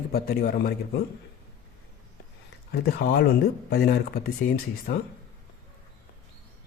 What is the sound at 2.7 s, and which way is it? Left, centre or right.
A man's voice, left.